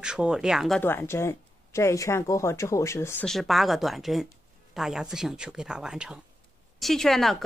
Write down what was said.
出2个短针，这一圈钩好之后是48个短针，大家自行去给它完成。7圈呢。